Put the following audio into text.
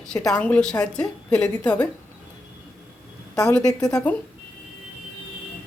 সেটা আঙ্গুলের সাহায্যে ফেলে দিতে হবে। তাহলে দেখতে থাকুন।